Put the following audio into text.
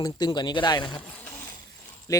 ตึงๆกว่านี้ก็ได้นะครับ